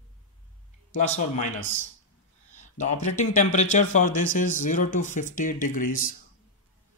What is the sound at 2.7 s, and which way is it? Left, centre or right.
Speech, centre.